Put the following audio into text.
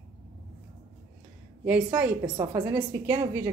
E é isso aí, pessoal. Fazendo esse pequeno vídeo.